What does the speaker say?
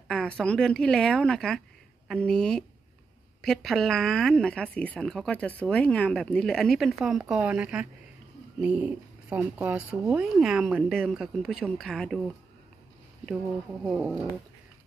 2 เดือนที่แล้วนะคะ อันนี้ เพชรพันล้านนะคะ สีสันเขาก็จะสวยงามแบบนี้เลย อันนี้เป็นฟอร์มกอนะคะ นี่ฟอร์มกอสวยงามเหมือนเดิมค่ะคุณผู้ชมคะดู ดูโอ้โห